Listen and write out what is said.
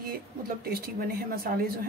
ये मतलब टेस्टी बने हैं मसाले जो हैं।